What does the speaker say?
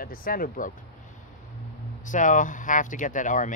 The center broke. So I have to get that RMA.